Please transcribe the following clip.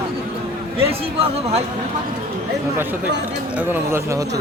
বেশি বলবো ভাই। পাঁচশো এখনো বোঝাশোনা হচ্ছে।